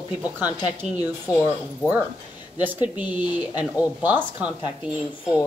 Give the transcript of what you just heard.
People contacting you for work. This could be an old boss contacting you for